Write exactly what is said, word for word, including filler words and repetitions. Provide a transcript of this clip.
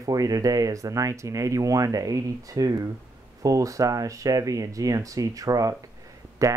For you today is the nineteen eighty-one to eighty-two full-size Chevy and G M C truck.